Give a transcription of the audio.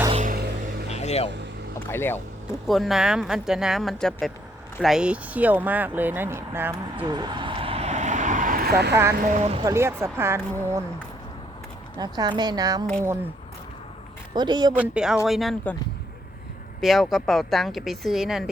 หายแล้วเอาไปแล้ว ทุกคนน้ำมันจะแบบไหลเชี่ยวมากเลยนะนี่น้ำอยู่ สะพานมูลเขาเรียกสะพานมูล นะคะ แม่น้ำมูล โอ้ยเดี๋ยวบนไปเอาไอ้นั่นก่อน ไปเอากระเป๋าตังค์จะไปซื้อไอ้นั่น